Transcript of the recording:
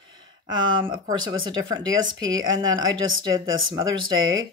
Of course, it was a different DSP. And then I just did this Mother's Day.